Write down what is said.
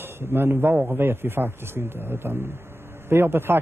Men var vet vi faktiskt inte. Utan vi har betraktat.